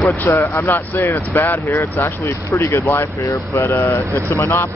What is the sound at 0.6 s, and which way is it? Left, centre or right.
Speech, left.